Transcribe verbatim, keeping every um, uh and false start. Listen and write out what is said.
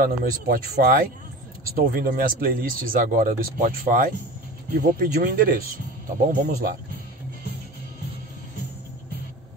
No meu Spotify. Estou ouvindo minhas playlists agora do Spotify e vou pedir um endereço, tá bom? Vamos lá.